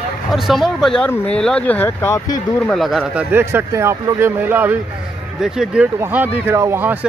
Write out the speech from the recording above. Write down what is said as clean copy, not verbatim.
और समौर बाजार मेला जो है काफ़ी दूर में लगा रहता है। देख सकते हैं आप लोग ये मेला अभी देखिए गेट वहाँ दिख रहा है, वहाँ से।